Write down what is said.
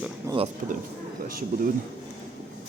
Ну, зараз подивимось. Краще буде видно.